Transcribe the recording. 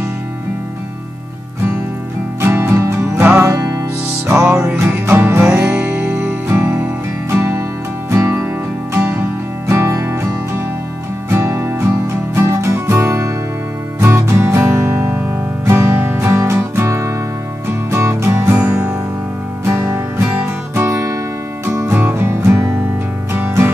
And I'm sorry I'm late.